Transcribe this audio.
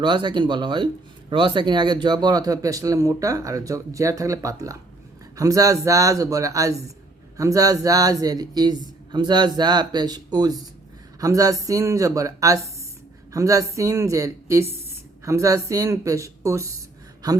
র সাকিন বলা হয়। র সাকিনের আগে জবর অথবা পেশ থাকলে মোটা, আর জের থাকলে পাতলা। হামজা জা জবর আজ, হামজা জা জের ইজ, হামজা জা পেশ উজ, হামজা সিন জবর আস, হামজা সিন জের ইস, হামজা সিন পেশ উস। হামজা।